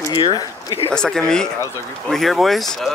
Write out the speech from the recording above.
We here, a second meet. We here, boys.